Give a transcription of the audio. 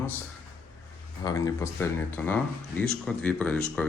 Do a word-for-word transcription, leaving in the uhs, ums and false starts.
У нас гарні пастельні тона, ліжко, дві приліжкові.